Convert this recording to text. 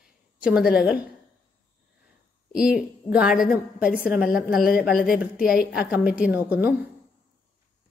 ചുമതലകൾ. ഈ ഗാർഡനും പരിസരമെല്ലാം വളരെ വൃത്തിയായി ആ കമ്മിറ്റി നോക്കുന്നു.